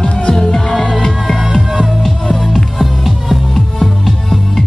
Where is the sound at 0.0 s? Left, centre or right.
Centre.